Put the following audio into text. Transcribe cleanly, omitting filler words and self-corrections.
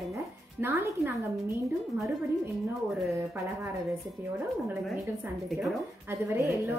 நாளைக்கு நாங்க மீண்டும் மறுபடியும் இன்னும் ஒரு பலகார ரெசிபியோட உங்களை மீண்டும் சந்திக்கிறோம். அதுவரை.